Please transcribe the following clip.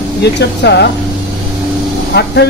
HF चा 28.